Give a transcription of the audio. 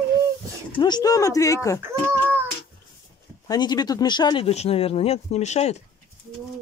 Ну что, Матвейка? Они тебе тут мешали, дочь, наверное? Нет, не мешает?